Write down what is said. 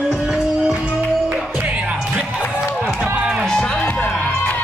Жанна.